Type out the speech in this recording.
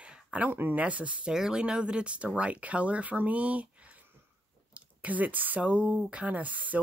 I don't necessarily know that it's the right color for me because it's so kind of